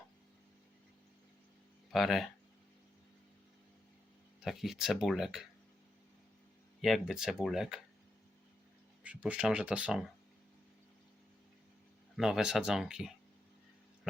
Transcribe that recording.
Parę takich cebulek. Jakby cebulek. Przypuszczam, że to są nowe sadzonki.